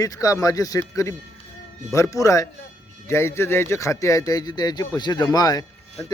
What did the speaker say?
मीच का, माझे शेतकरी भरपूर आहे, ज्याचे ज्याचे खाते आहे त्याचे त्याचे पैसे जमा आहे आणि.